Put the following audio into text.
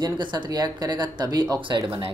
के साथ रिएक्ट करेगा तभी ऑक्साइड बनाएगा।